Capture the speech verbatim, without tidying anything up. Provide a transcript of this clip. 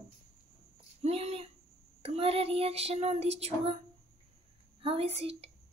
Meow meow. तुम्हारा reaction on this चूहा, how is it?